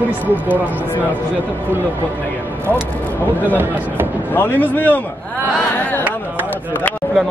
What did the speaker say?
Muxlis bo'lib boramiz, sizlarni kuzatib, qo'llab-quvvatlagan. Hop, xuddi mana shunaqa. Olamizmi yo'qmi? Ha.